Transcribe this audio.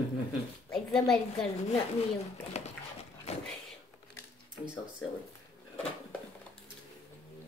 Like somebody's gonna nut me open. You're so silly.